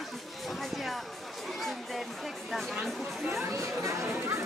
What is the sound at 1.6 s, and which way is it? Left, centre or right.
Chatter, centre.